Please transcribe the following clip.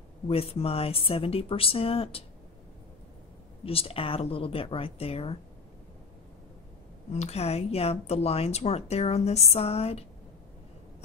With my 70%, just add a little bit right there. Okay, yeah, the lines weren't there on this side.